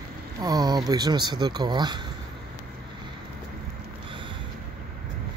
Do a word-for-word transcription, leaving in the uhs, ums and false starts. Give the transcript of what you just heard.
O, obejrzymy sobie dookoła.